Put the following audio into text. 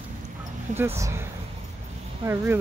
I really